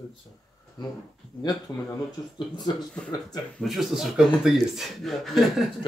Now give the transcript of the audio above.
Ну, нет у меня, но чувствуется, что растянуто. Ну, чувствуется, что как будто есть. Нет, нет.